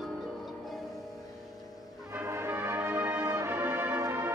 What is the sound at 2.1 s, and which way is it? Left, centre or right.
Brass instrument, right.